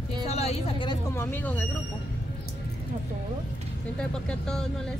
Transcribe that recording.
Y solo a Isa, que eres como amigo en el grupo. A todos. Entonces, ¿por qué a todos no les